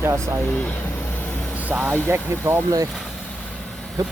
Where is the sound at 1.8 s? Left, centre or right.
Right.